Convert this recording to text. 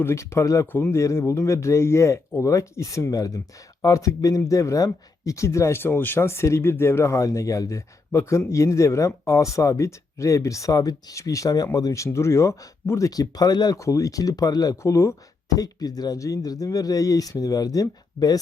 Buradaki paralel kolun değerini buldum ve RY olarak isim verdim. Artık benim devrem iki dirençten oluşan seri bir devre haline geldi. Bakın, yeni devrem A sabit, R1 sabit, hiçbir işlem yapmadığım için duruyor. Buradaki paralel kolu, ikili paralel kolu tek bir dirence indirdim ve RY ismini verdim. B.